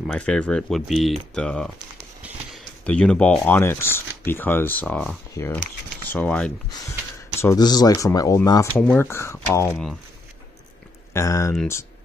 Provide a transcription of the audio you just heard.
My favorite would be the Uniball Onyx because here, so this is like from my old math homework, and